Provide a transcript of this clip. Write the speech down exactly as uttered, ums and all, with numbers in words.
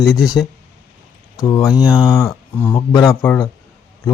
લીધી છે. તો અહીંયા મકબરા પર.